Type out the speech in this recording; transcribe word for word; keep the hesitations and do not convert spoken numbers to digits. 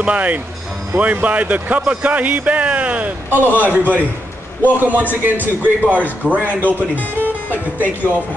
Mine, going by the Kapakahi Band. Aloha, everybody. Welcome once again to Graybar's grand opening. I'd like to thank you all for